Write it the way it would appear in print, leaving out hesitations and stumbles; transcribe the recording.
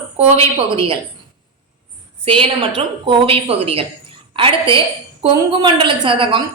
கோவை பகுதிகள். சேலம் மற்றும் கோவை பகுதிகள். அடுத்து கொங்கு மண்டல சதகம்.